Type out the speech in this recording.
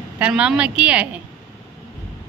તાર મામા કિયા હે?